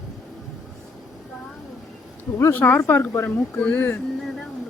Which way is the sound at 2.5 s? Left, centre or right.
Left.